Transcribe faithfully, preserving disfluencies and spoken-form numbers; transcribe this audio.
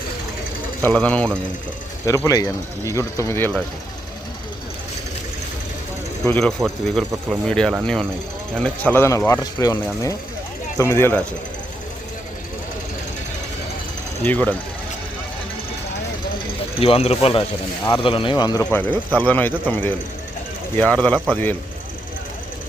చల్లదనం కూడా ఉంది ఇంట్లో. ఎరుపులు అయ్యాను. ఇవి కూడా తొమ్మిది వేలు రాశారు. Two zero four three ఎగురు పక్కల మీడియాలు అన్నీ ఉన్నాయి. అన్నీ చల్లదనాలు, వాటర్ స్ప్రే ఉన్నాయి. అన్నీ తొమ్మిది వేలు రాశారు. ఇవి కూడా అంతే. ఇవి వంద రూపాయలు రాశారండి. ఆరుదలు ఉన్నాయి, వంద రూపాయలు. చల్లదనం అయితే తొమ్మిది వేలు. ఈ ఆరుదల పదివేలు.